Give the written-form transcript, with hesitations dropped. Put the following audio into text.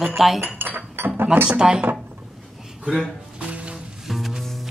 たい。待ちたい。 그래.